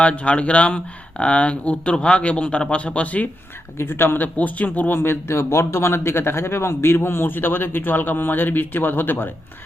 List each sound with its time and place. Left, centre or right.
0.0 s speech: left
3.8 s a man's voice: left
4.9 s a man's voice: left